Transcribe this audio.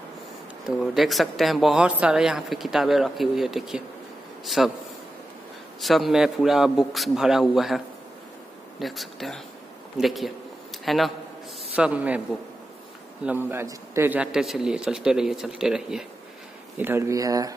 तो देख सकते हैं बहुत सारा यहाँ पे किताबें रखी हुई है। देखिए सब में पूरा बुक्स भरा हुआ है, देख सकते हैं। देखिए है ना, सब में बुक लंबा जितने जाते चलिए, चलते रहिए चलते रहिए। इधर भी है।